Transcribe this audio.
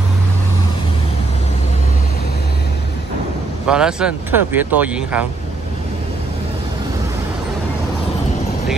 法拉盛特别多银行。你